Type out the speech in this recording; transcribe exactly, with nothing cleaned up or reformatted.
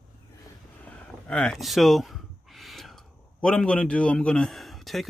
All right, so what I'm gonna do, I'm gonna take